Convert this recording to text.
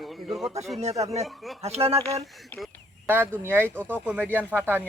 এগুলোর কথা শুনিয়ে তো আপনি হাসলা না কেন? দুনিয়ায় অত কমেডিয়ান ফাটানি।